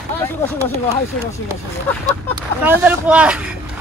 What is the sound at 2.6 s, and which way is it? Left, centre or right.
Speech, centre.